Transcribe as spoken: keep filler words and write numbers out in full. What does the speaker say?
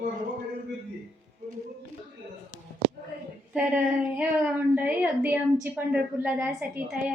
तर हे बघा मंडळी, अगदी आमची पंढरपूरला जायसाठी तयार.